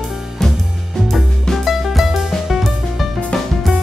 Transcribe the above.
(no speech)